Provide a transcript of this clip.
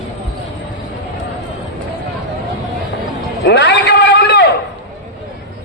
నాలుగవ రౌండ్.